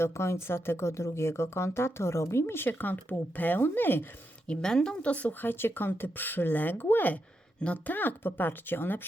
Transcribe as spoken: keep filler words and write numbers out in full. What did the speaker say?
Do końca tego drugiego kąta, to robi mi się kąt półpełny i będą to, słuchajcie, kąty przyległe. No tak, popatrzcie, one.